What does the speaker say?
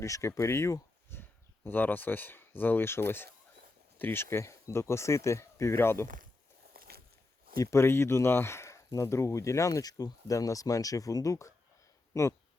Трішки пирію. Зараз ось залишилось трішки докосити півряду. І переїду на другу діляночку, де в нас менший фундук. Ну,